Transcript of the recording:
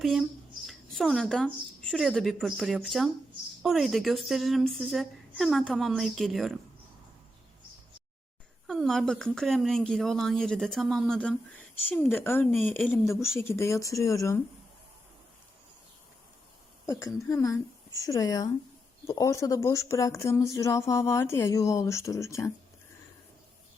Yapayım. Sonra da şuraya da bir pırpır yapacağım. Orayı da gösteririm size. Hemen tamamlayıp geliyorum. Hanımlar bakın, krem rengiyle olan yeri de tamamladım. Şimdi örneği elimde bu şekilde yatırıyorum. Bakın hemen şuraya, bu ortada boş bıraktığımız zürafa vardı ya yuva oluştururken.